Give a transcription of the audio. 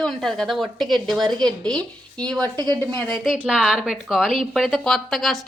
ఉంటుంది కదా వట్టిగడ్డి, వరిగడ్డి. ఈ వట్టిగడ్డి మీద అయితే ఇట్లా ఆరబెట్టుకోవాలి. ఇప్పుడైతే కొత్తగా.